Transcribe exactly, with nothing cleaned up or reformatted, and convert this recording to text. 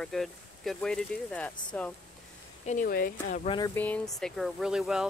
A good, good way to do that. So anyway, uh, runner beans, they grow really well.